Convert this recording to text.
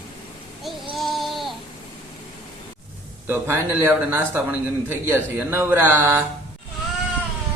તો ફાઇનલી આપણે નાસ્તા પાણી કરીને થઈ ગયા છીએ નવરા.